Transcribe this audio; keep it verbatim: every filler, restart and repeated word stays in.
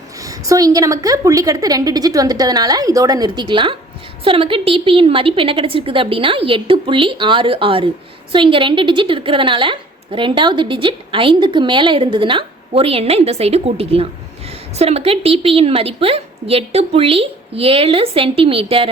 So இங்கே நமக்கு புள்ளிக்கு அடுத்து ரெண்டு டிஜிட் வந்துட்டதுனால இதோட நிறுத்திக்கலாம். ஸோ நமக்கு டிபியின் மதிப்பு என்ன கிடச்சிருக்குது அப்படின்னா எட்டு புள்ளி ஆறு ஆறு. ஸோ இங்கே ரெண்டு டிஜிட் இருக்கிறதுனால ரெண்டாவது டிஜிட் ஐந்துக்கு மேலே இருந்ததுன்னா ஒரு எண்ணை இந்த சைடு கூட்டிக்கலாம். ஸோ நமக்கு டிபியின் மதிப்பு எட்டு புள்ளி ஏழு சென்டிமீட்டர்.